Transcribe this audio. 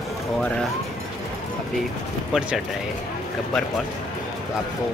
और अभी ऊपर चढ़ रहे हैं गब्बर पर, तो आपको।